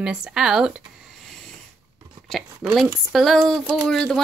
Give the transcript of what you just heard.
Miss out. Check the links below for the